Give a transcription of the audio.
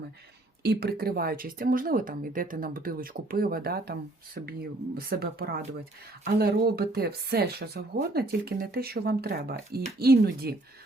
І прикриваючись, це, можливо, там йдете на бутилочку пива, да, там собі себе порадувати, але робите все, що завгодно, тільки не те, що вам треба. І іноді.